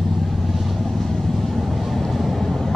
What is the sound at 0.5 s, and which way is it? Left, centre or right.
Vehicle, centre.